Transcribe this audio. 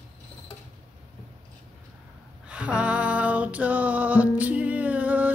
好多。